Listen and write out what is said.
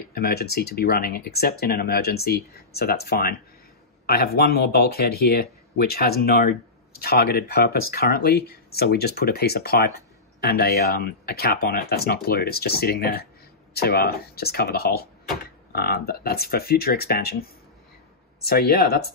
emergency to be running except in an emergency, so that's fine. I have one more bulkhead here, which has no targeted purpose currently, so we just put a piece of pipe and a cap on it that's not glued. It's just sitting there to just cover the hole. That's for future expansion. So yeah, that's